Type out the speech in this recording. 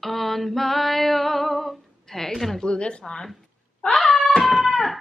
On my own. Okay, gonna glue this on. Ah!